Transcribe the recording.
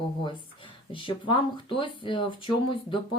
Когось, щоб вам хтось в чомусь допоміг.